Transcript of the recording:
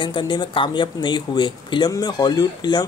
करने में कामयाब नहीं हुए। फिल्म में हॉलीवुड फिल्म।